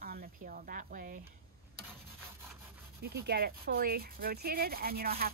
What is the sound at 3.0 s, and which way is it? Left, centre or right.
Speech, right.